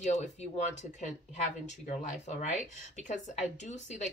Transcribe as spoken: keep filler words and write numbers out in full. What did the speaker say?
If you want to can have into your life, all right? Because I do see like